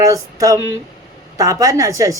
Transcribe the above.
തപനശ.